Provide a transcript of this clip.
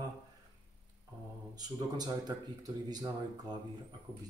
Sú dokonca aj takí, ktorí vyznávajú klavír ako